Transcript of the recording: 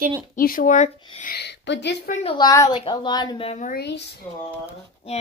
Didn't used to work. But this brings a lot of memories. Aww.